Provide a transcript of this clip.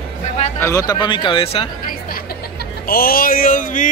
Algo tapa mi cabeza. Ahí está. ¡Oh, Dios mío!